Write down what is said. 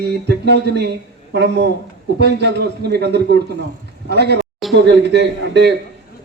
ఈ టెక్నాలజీని మనము ఉపయోగించాల్సి వస్తుంది మీకు అందరికీ కోరుతున్నాం. అలాగే రాసుకోగలిగితే అంటే.